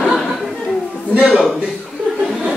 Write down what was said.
Ne lo di.